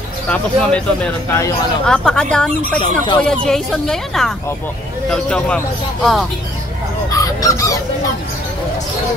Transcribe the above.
Tapos ma'am, ito meron tayong ano. Apakadaming pets ng Kuya Jason ngayon ah. Opo. Chow chow, ma'am. Oh.